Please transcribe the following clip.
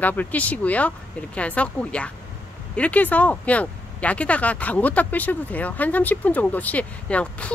장갑을 끼시고요. 이렇게 해서 꼭 약 이렇게 해서 그냥 약에다가 담궜다 빼셔도 돼요. 한 30분 정도씩 그냥 푹.